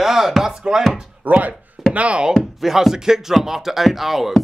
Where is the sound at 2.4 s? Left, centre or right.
Centre.